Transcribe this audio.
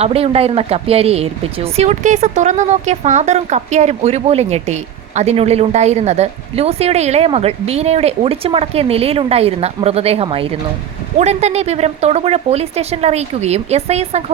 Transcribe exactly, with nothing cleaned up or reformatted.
അവിടെയുണ്ടായിരുന്ന കപ്യാരിയെ ഏൽപ്പിച്ചു. Suit case തുറന്നു നോക്കിയ ഫാദറും കപ്യാരും ഒരുപോലെ ഞെട്ടി. അതിനുള്ളിലുണ്ടായിരുന്നത് ലൂസിയുടെ ഇളയ മകൾ ബീനയുടെ ഒടിച്ചു മടക്കിയ നിലയിലുണ്ടായിരുന്ന മൃതദേഹമായിരുന്നു. ഉടൻ തന്നെ വിവരം തൊടുപുഴ പോലീസ് സ്റ്റേഷനിൽ അറിയിക്കുകയും എസ് I സംഘം.